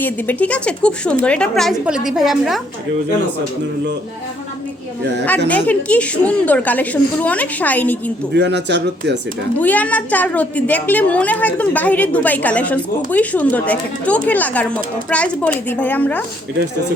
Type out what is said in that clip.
দিয়ে দিবে, ঠিক আছে? খুব সুন্দর। এটা প্রাইস বলে দিই ভাই আমরা। এটা ওজন আছে আপনার হলো আর দেখেন কি সুন্দর কালেকশন গুলো, অনেক শাইনি কিন্তু। 2 আনা 4 রত্তি আছে এটা। 2 আনা 4 রত্তি, দেখলে মনে হয় একদম বাইরে দুবাই কালেকশন, খুবই সুন্দর দেখেন, চোখে লাগার মতো। প্রাইস বলে দিই ভাই আমরা। এটা আসতেছে।